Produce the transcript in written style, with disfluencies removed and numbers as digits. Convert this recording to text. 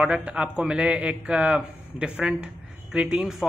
Product आपको मिले एक डिफरेंट क्रिएटिन।